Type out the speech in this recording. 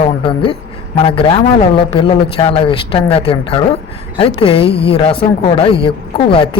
ఉంటుంది. మన గ్రామాలలో పిల్లలు చాలా ఇష్టంగా తింటారు. అయితే ఈ రసం కూడా ఎక్కువగా అతి.